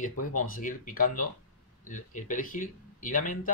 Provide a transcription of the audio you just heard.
Y después vamos a seguir picando el perejil y la menta.